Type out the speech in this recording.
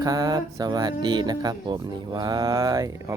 ครับ สวัสดีนะครับผม นี่ ว้าย